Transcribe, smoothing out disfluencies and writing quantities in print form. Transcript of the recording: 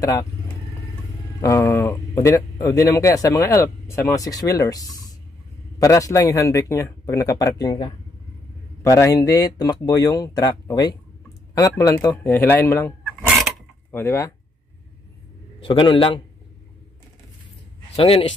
Truck. O di naman kaya sa mga elf, sa mga six-wheelers. Parehas lang yung handbrake niya pag nakaparking ka. Para hindi tumakbo yung truck, okay? Angat mo lang to. Yan, hilain mo lang. O, di ba? So, ganun lang. So, ngayon,